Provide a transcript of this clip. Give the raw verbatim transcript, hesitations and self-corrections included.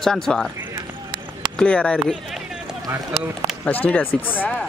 Chance for கிளியராக இருக்குது. Much needed six.